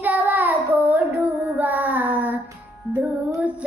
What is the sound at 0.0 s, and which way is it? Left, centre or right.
Child singing, right.